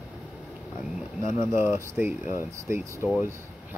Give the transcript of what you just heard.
None of the state stores.